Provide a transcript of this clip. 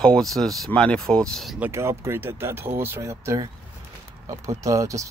Hoses, manifolds, like I upgraded that hose right up there. I put just